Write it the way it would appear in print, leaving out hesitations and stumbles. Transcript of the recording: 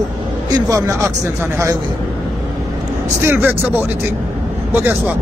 Involved in an accident on the highway. Still vexed about the thing. But guess what?